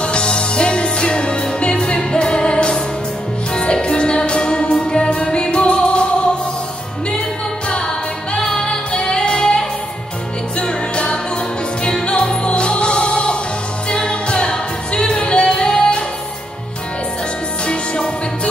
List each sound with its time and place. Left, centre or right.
0.0 s music: left
7.7 s music: left
17.6 s music: left